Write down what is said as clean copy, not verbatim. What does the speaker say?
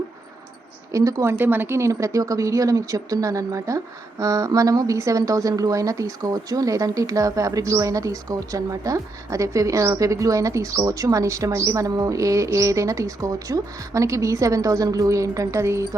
ఎందుకు అంటే మనకి నేను ప్రతి ఒక్క వీడియోలో మీకు చెప్తున్నాను అనమాట. మనము B7000 glue అయినా తీసుకోవచ్చు, లేదంటే ఇట్లా ఫ్యాబ్రిక్ గ్లూ అయినా తీసుకోవచ్చు అనమాట. అదే ఫెవి గ్లూ అయినా తీసుకోవచ్చు, మన ఇష్టం అండి. మనము ఏదైనా తీసుకోవచ్చు. మనకి B7000 glue ఏంటంటే అది.